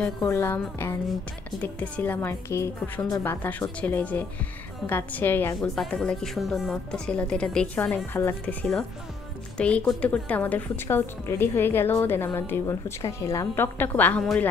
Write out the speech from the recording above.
করলাম অ্যান্ড দেখতেছিলাম আর কি, খুব সুন্দর বাতাস হচ্ছিলো, এই যে গাছের ইয়াগুল পাতাগুলো কি সুন্দর নড়তেছিল, তো এটা দেখে অনেক ভালো লাগতেছিল। তো এই করতে করতে আমাদের ফুচকাও রেডি হয়ে গেল। দেন আমরা দুই বোন ফুচকা খেলাম। টকটা খুব আহামরি।